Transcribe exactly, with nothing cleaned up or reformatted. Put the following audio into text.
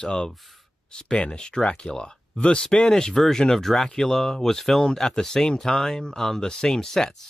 Of Spanish Dracula. The Spanish version of Dracula was filmed at the same time on the same sets.